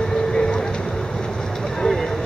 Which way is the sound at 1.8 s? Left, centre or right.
Centre.